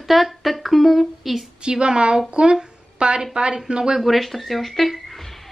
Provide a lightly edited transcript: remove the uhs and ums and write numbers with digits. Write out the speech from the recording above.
Тъкмо изтива малко. Пари, пари, много е гореща все още.